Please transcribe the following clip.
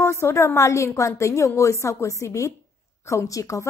Vô số drama liên quan tới nhiều ngôi sao của Cbiz. Không chỉ có